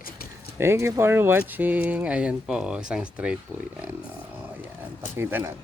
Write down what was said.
Thank you for watching. Ayan po, oh, isang straight po yan. Oh, ayan. Pakita natin.